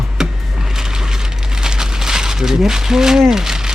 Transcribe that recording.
ดูดิ เย็ดแค่